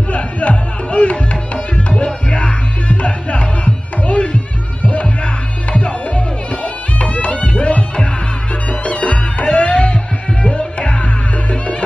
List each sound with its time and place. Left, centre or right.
0.1 s music: left